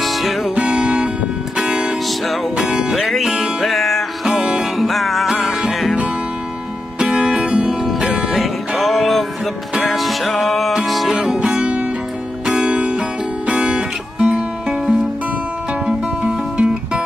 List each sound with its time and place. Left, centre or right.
0.0 s music: centre
0.6 s music: centre
3.0 s music: centre
4.4 s music: centre
4.7 s music: centre
7.0 s music: centre
8.4 s music: centre
11.4 s music: centre
14.2 s music: centre
16.2 s music: right